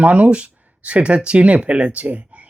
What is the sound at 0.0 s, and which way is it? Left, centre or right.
Speech, right.